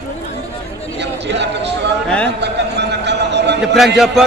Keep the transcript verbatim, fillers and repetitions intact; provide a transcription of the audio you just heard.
Yang dia akan selalu Eh? mengatakan manakala orang Nyebrang jaba.